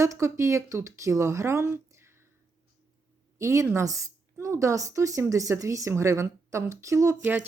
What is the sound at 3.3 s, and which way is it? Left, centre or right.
A woman's voice, right.